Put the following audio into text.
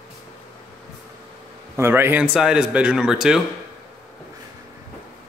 On the right-hand side is bedroom number 2.